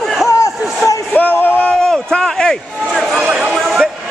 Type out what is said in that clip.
Across his face. Whoa, whoa, whoa, whoa, Tom, hey.